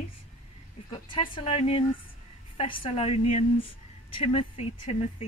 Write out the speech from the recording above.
We've got Thessalonians, Thessalonians, Timothy, Timothy,